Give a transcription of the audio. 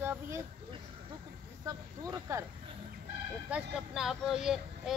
अब ये दुख सब दूर कर, वो कष्ट अपना। अब ये।